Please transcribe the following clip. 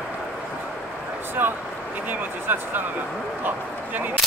是啊，ATM 机在车站那边。哦，便利。